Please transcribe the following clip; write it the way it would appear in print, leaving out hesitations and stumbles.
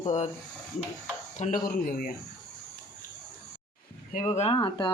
थंड करून घेऊया. हे बघा, आता.